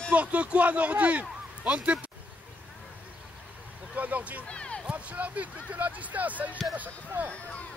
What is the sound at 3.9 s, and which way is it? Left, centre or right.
Speech, right.